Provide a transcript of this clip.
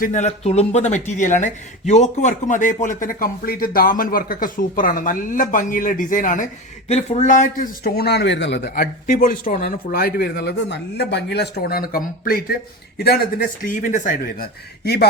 നല്ല തുളുമ്പുന്ന മെറ്റീരിയലാണ്. യോക്ക് വർക്കും അതേപോലെ തന്നെ കംപ്ലീറ്റ് ദാമൻ വർക്കൊക്കെ സൂപ്പറാണ്. നല്ല ഭംഗിയുള്ള ഡിസൈൻ ആണ്. ഇതിൽ ഫുള്ളായിട്ട് സ്റ്റോൺ ആണ് വരുന്നുള്ളത്. അടിപൊളി സ്റ്റോൺ ആണ് ഫുള്ളായിട്ട് വരുന്നുള്ളത്. നല്ല ഭംഗിയുള്ള സ്റ്റോൺ ആണ് കംപ്ലീറ്റ്. ഇതാണ് ഇതിന്റെ സ്ലീവിന്റെ സൈഡ് വരുന്നത്. ഈ.